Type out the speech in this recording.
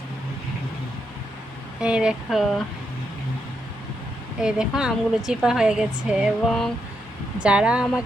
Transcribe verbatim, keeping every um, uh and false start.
এই দেখো, এই দেখো আমগুলো চিপা হয়ে গেছে। এবং যারা আমাকে।